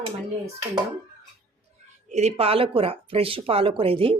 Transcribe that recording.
మనం అన్నీ వేసుకుందాం. ఇది పాలకూర, ఫ్రెష్ పాలకూర ఇది.